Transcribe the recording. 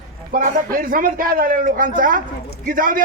पण आता गैरसमज काय झालेला लोकांचा की जाऊ दे.